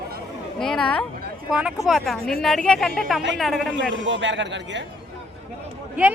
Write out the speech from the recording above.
నేనా కొనకపోతా, నిన్ను అడిగే కంటే తమ్ముడిని అడగడం బెటర్. ఇంకో బేరగాడి కాడికి.